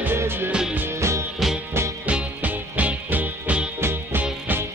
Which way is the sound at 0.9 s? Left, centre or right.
Right.